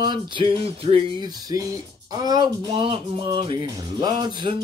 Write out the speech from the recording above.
1, 2, 3, see, I want money, lots and